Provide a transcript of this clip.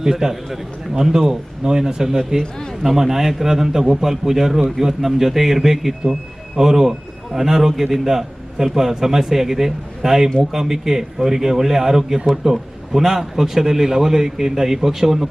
ಇಷ್ಟ. ಒಂದು ನೋವಿನ ಸಂಗತಿ, ನಮ್ಮ ನಾಯಕರಾದಂಥ ಗೋಪಾಲ್ ಪೂಜಾರರು ಇವತ್ತು ನಮ್ಮ ಜೊತೆ ಇರಬೇಕಿತ್ತು. ಅವರು ಅನಾರೋಗ್ಯದಿಂದ ಸ್ವಲ್ಪ ಸಮಸ್ಯೆಯಾಗಿದೆ. ತಾಯಿ ಮೂಕಾಂಬಿಕೆ ಅವರಿಗೆ ಒಳ್ಳೆಯ ಆರೋಗ್ಯ ಕೊಟ್ಟು ಪುನಃ ಪಕ್ಷದಲ್ಲಿ ಲವಲವಿಕೆಯಿಂದ ಈ ಪಕ್ಷವನ್ನು.